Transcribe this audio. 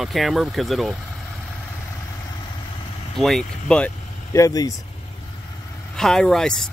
On camera because it'll blink, but you have these high-rise.